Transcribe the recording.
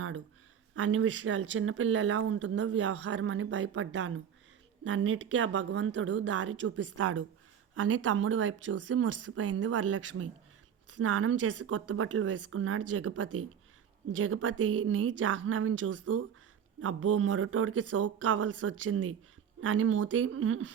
అన్ని విషయాలు. చిన్నపిల్ల ఎలా ఉంటుందో వ్యవహారం అని భయపడ్డాను. అన్నిటికీ ఆ భగవంతుడు దారి చూపిస్తాడు అని తమ్ముడి వైపు చూసి మురిసిపోయింది వరలక్ష్మి. స్నానం చేసి కొత్త బట్టలు వేసుకున్నాడు జగపతి. జగపతిని జాహ్నవిని చూస్తూ అబ్బో మొరటోడికి సోకు కావాల్సి వచ్చింది అని మూతి.